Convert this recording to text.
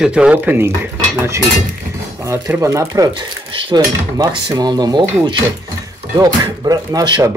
Opening, znači treba napraviti što je maksimalno moguće dok naša.